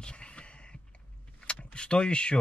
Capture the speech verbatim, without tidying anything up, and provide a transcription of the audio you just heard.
Что еще?